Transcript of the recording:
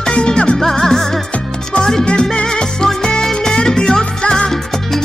Venga más, porque me pone nerviosa.